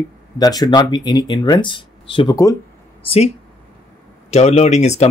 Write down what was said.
That should not be any hindrance. Super cool. See, downloading is